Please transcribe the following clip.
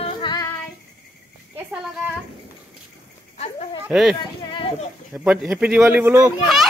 हाय, कैसा लगा आज तो? हे, हैप्पी दिवाली बोलो।